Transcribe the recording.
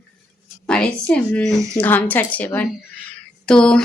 আর এসছে, ঘাম ছাড়ছে এবার। তো।